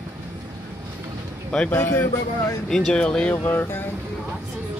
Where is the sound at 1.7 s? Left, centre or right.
Left.